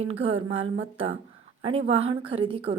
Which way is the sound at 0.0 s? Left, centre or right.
Right.